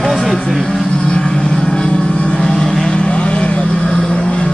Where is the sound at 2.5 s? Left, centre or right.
Centre.